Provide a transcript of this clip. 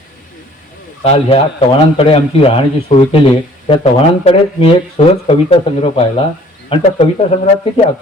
काल ह्या चव्हाणांकडे आमची राहण्याची सोय केली. त्या चव्हाणांकडेच मी एक सहज कविता संग्रह पाहिला आणि त्या कविता संग्रहात किती.